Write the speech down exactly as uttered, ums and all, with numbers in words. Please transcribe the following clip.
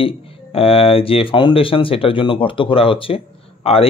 যে ফাউন্ডেশন সেটার জন্য গর্ত খোঁড়া হচ্ছে। আর।